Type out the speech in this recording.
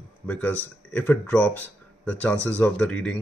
because if it drops, the chances of the reading